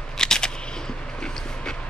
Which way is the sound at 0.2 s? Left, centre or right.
Centre.